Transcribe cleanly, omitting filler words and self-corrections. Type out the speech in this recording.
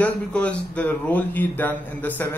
Just because the role he done in the 7